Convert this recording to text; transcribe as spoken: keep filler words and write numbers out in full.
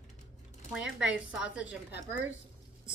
Plant-based sausage and peppers.